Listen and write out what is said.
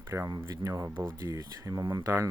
Прям від нього балдіють. І моментально.